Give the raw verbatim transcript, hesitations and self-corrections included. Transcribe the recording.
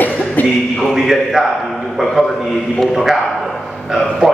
di, di convivialità, di, di qualcosa di, di molto caldo. Eh, poi